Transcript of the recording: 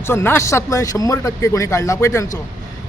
नाश जातलो हें 100% कोणी काडला पळय तेंचो.